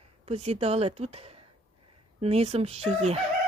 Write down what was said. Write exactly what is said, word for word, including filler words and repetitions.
Поз'їдали, тут низом ще є.